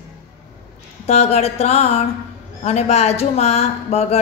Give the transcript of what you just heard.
તગડ 3 અને બાજુમાં બગડ.